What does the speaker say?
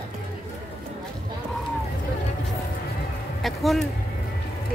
এখন।